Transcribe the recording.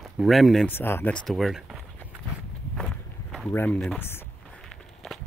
Remnants. Ah, that's the word. Remnants.